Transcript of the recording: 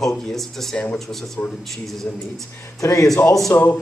Hoagie is. It's a sandwich with assorted cheeses and meats. Today is also